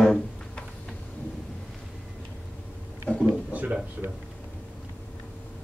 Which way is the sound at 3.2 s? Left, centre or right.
Right.